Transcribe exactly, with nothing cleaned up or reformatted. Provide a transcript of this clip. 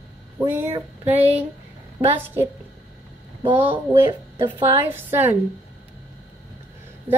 We're playing basketball with the five sons.